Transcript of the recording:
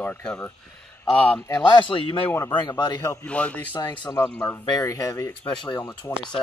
Cover. And lastly, you may want to bring a buddy help you load these things. Some of them are very heavy, especially on the 27.